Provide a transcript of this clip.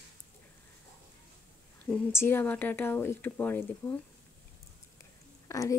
জিরা বাটাটাও একটু পরে দেব। আর